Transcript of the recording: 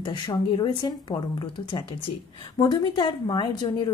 তার সঙ্গে রয়েছেন পরমব্রত চ্যাটার্জি। মধুমিতার মায়ের জন্য।